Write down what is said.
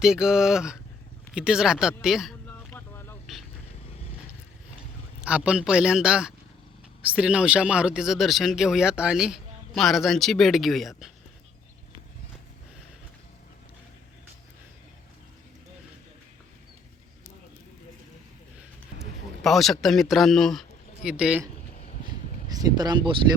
ते इथेच राहतात ते. आपण पहिल्यांदा श्री नवशा मारुतीचं दर्शन घेऊयात आणि महाराजांची भेट घेऊयात. पाहू शकता मित्रांनो, इथे सीताराम भोसले.